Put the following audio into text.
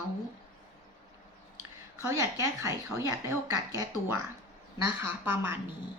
เขาอยากแก้ไข เขาอยากได้โอกาสแก้ตัวนะคะ ประมาณนี้